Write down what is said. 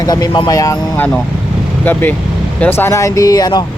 Kami mamayang ano, gabi. Pero sana hindi ano,